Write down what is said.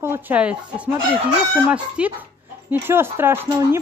Получается. Смотрите, если мастит, ничего страшного не